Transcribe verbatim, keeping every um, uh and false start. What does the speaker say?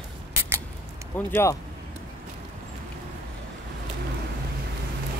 Und ja.